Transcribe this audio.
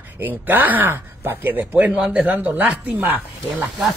En caja, para que después no andes dando lástima en las casas.